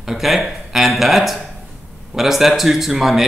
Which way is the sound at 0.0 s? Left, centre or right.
Centre.